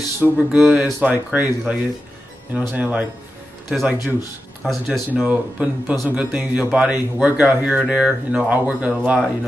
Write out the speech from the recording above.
Super good. It's like crazy. Like it, you know what I'm saying? Like, tastes like juice. I suggest, you know, putting some good things in your body, work out here or there. You know, I work out a lot.